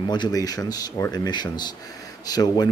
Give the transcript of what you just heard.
Modulations or emissions. So when